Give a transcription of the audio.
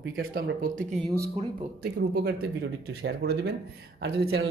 বিকাশ তো আমরা প্রত্যেকেই ইউজ করি, প্রত্যেকের উপকারিতে ভিডিওটি একটু শেয়ার করে দিবেন। আর যদি চ্যানেল